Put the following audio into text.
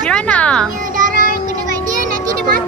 Piranha. Darah kena kat dia, nanti dia mati.